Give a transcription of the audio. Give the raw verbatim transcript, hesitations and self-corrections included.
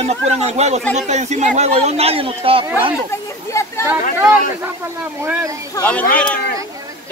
No apuran el juego, si no está encima del juego, yo nadie nos está apurando. catorce para la mujer. Va a venir.